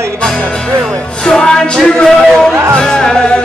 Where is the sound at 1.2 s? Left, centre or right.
Centre.